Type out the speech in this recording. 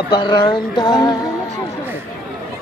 Parranda.